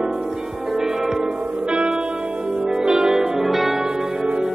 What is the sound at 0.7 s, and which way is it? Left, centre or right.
Music, centre.